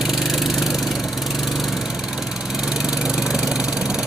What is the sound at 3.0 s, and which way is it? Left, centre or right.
Engine, centre.